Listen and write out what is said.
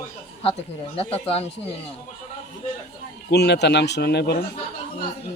হাতে করে নেতা তো আমি চিনি না। কোন নেতা নাম শুনে নাই পরে?